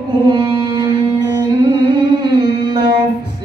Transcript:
من نفس.